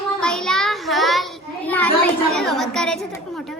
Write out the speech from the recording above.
पहिला हा लहान बहिणीच्या सोबत करायचं तर मोठ्या.